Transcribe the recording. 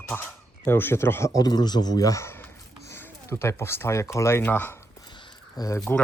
Ja już się trochę odgruzowuję. Tutaj powstaje kolejna góra.